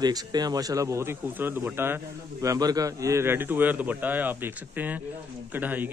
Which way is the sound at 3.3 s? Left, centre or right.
Right.